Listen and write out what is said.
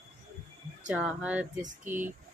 चाहत जिसकी।